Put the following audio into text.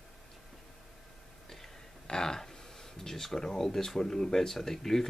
Just got to hold this for a little bit so the glue